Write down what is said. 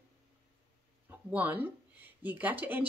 One, you got to